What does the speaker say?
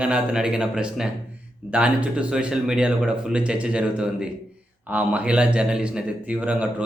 రంగనాథన్ అడిగిన ప్రశ్న, దాని చుట్టూ సోషల్ మీడియాలో కూడా ఫుల్ చర్చ జరుగుతుంది. ఆ మహిళా జర్నలిస్ట్ని అయితే తీవ్రంగా ట్రోల్.